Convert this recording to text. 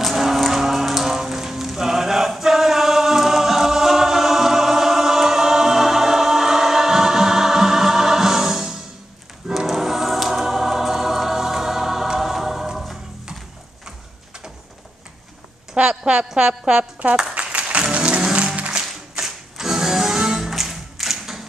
Clap, clap, clap, clap, clap.